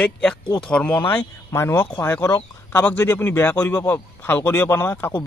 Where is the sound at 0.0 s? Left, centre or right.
Centre.